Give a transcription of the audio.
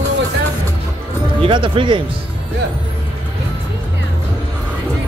You got the free games. Yeah.